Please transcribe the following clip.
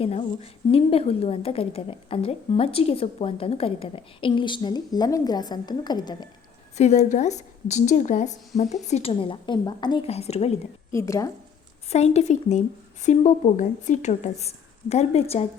ನಾವು ನಿಂಬೆ ಹುಲ್ಲು ಅಂತ ಕರಿತೇವೆ, ಅಂದರೆ ಮಜ್ಜಿಗೆ ಸೊಪ್ಪು ಅಂತಲೂ ಕರಿತೇವೆ. ಇಂಗ್ಲೀಷ್ನಲ್ಲಿ ಲೆಮನ್ ಗ್ರಾಸ್ ಅಂತಲೂ ಕರಿತೇವೆ. Fever gross, ginger gross ಮತ್ತು ಸಿಟ್ರೋನೆಲಾ ಎಂಬ ಅನೇಕ ಹೆಸರುಗಳಿದೆ. ಇದರ ಸೈಂಟಿಫಿಕ್ ನೇಮ್ ಸಿಂಬೋಪೋಗನ್ ಸಿಟ್ರೋಟಸ್. ದರ್ಬೆಚ.